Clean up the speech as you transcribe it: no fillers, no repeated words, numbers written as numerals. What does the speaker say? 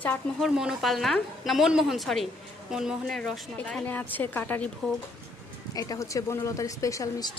চাটমোহর মনোপালনা, না মনমোহন, সরি মনমোহনের রসমালাই। এখানে আছে কাটারি ভোগ, এটা হচ্ছে বনলতার স্পেশাল মিষ্টি।